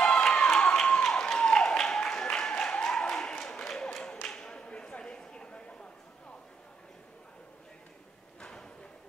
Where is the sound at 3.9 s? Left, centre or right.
Centre.